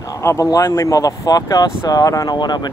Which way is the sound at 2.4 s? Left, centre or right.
Left.